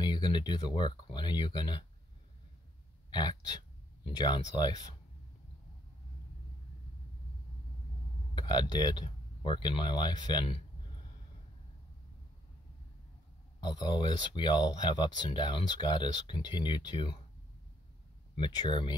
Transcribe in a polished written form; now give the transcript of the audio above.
Are you going to do the work? When are you going to act in John's life? God did work in my life, and although as we all have ups and downs, God has continued to mature me.